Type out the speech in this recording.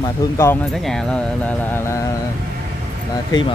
Mà thương con cả nhà là khi mà.